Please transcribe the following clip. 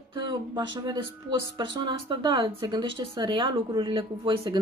Aș avea de spus, persoana asta, da, se gândește să reia lucrurile cu voi, se